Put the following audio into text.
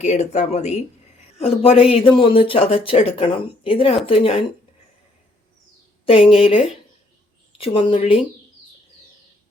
എടുത്താൽ മതി. അതുപോലെ ഇതും ഒന്ന് ചതച്ചെടുക്കണം. ഇതിനകത്ത് ഞാൻ തേങ്ങയിൽ ചുമന്നുള്ളി,